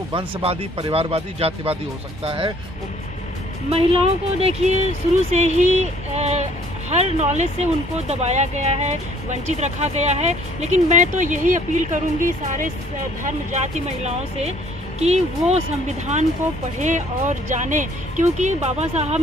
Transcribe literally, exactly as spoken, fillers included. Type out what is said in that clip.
वंशवादी, परिवारवादी, जातिवादी हो सकता है। महिलाओं को देखिए शुरू से ही आ, हर नॉलेज से उनको दबाया गया है, वंचित रखा गया है। लेकिन मैं तो यही अपील करूंगी सारे धर्म जाति महिलाओं से कि वो संविधान को पढ़ें और जानें, क्योंकि बाबा साहब।